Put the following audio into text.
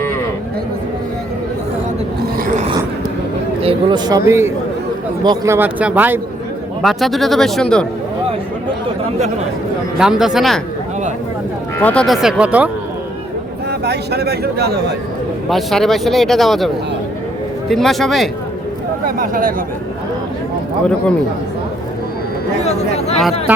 এগুলো সবই বকনা বাচ্চা। ভাই, বাচ্চা দুটো তো বেশ সুন্দর। দাম যাচ্ছে না? কত যাচ্ছে? কত? 22, 22.5 দেওয়া যাবে ভাই। 22, 22.5 হলে এটা দেওয়া যাবে। 3 মাস হবে ওরকমই। আর।